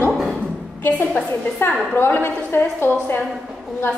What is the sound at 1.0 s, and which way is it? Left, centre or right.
A woman's voice, left.